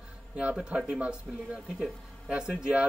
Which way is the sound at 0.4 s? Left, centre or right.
Centre.